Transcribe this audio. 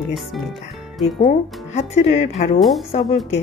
보겠습니다. 그리고 하트를 바로 써볼게요.